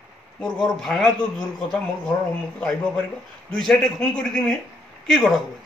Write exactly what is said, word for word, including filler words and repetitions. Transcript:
মোৰ ঘৰ ভাঙাটো দূৰ কথা, মোৰ ঘৰৰ সন্মুখত আহিব পাৰিবা, দুই চাৰিটা খুন কৰি দিমহে। কি কথা ক'ব?